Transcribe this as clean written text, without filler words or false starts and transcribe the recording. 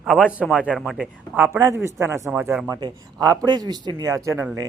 આવા જ સમાચાર માટે, આપણા જ વિસ્તારના સમાચાર માટે આપણે જ વિસ્તારની આ ચેનલને.